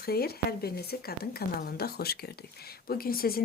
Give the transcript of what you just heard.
Xeyir, hər birinizi Qadın kanalında xoş gördük. Bugün sizin.